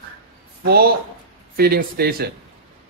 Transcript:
Four filling station.